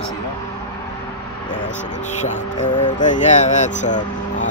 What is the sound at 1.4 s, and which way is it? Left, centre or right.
Speech, centre.